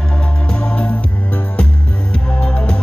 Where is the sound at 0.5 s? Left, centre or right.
Centre.